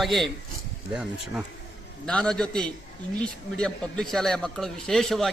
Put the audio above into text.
ಹಾಗೆ Jnanajyoti English medium public ಶಾಲೆಯ ಮಕ್ಕಳು ವಿಶೇಷವಾಗಿ.